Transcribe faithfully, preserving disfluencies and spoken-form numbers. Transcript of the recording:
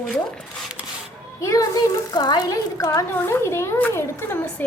போதும். இது வந்து இன்னும் காயில, இது காஞ்சோடனே இதையும் எடுத்து நம்ம.